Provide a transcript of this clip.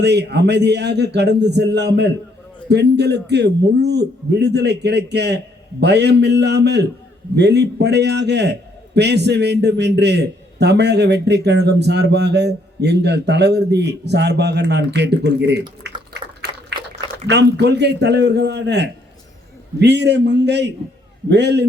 அதை அமைதியாக கடந்து செல்லாமல் பெண்களுக்கு முழு விடுதலை கிடைக்க பயமில்லாமல் வெளிப்படையாக பேச வேண்டும் என்று தமிழக வெற்றி கழகம் சார்பாக, எங்கள் தலைவர் சார்பாக நான் கேட்டுக்கொள்கிறேன். நம் கொள்கை தலைவர்களான வீரமங்கை வேலு.